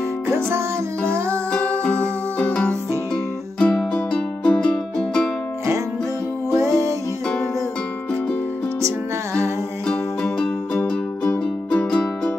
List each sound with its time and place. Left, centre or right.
0.3 s music: right
1.5 s music: centre
6.5 s music: right
8.8 s music: right
9.8 s music: centre